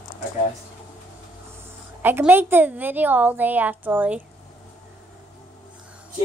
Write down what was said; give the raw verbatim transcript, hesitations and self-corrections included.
Okay. I can make the video all day, actually.